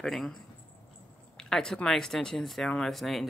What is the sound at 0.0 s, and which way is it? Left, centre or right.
Speech, centre.